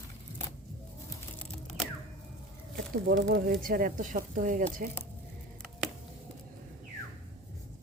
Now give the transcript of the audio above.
এত বড় বড় হয়েছে আর এত শক্ত হয়ে গেছে।